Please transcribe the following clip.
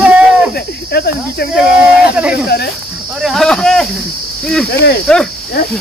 ए तो पीछे पीछे अरे हाँ। अरे।